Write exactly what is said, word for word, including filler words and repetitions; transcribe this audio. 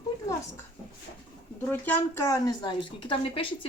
Будь ласка. Дротянка, не знаю, скільки там не пишеться.